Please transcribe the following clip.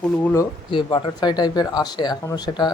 ফুলগুলো যে বাটারফ্লাই টাইপের আসে, এখনও সেটা।